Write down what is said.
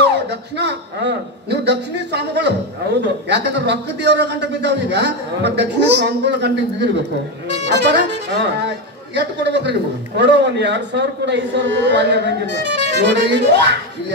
ದಕ್ಷಿಣ, ನೀವು ದಕ್ಷಿಣಿ ಸ್ವಾಮಿಗಳು. ಹೌದು. ಯಾಕಂದ್ರೆ ರೊಕ್ಕ ದೇವರ ಗಂಟೆ ಬಿದ್ದಾವ ಈಗ, ಮತ್ತೆ ದಕ್ಷಿಣ ಸ್ವಾಮಿಗಳ ಗಂಟೆ ಬಿದ್ದಿರ್ಬೇಕು. ಅಪ್ಪರ ಎಷ್ಟು ಕೊಡ್ಬೇಕ್ರಿ ನಿಮಗೆ? ಕೊಡೋ ಒಂದ್ 2000 ಕೂಡ 5000 ಕೂಡ ವಾಲ್ಯ ಬಂದಿಲ್ಲ. ನೋಡ್ರಿ. ಇಲ್ಲಿ.